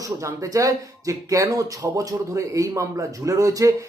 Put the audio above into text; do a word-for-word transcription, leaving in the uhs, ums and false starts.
জানতে চায় যে কেন ছ বছর ধরে এই মামলা ঝুলে রয়েছে।